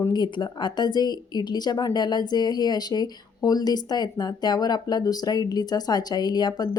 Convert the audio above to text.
घेतलं. आता जे इडलीच्या भांड्याला जे हे असे होल दिसत आहेत ना, त्यावर आपला दुसरा इडलीचा साचा येईल या पद्धतीने.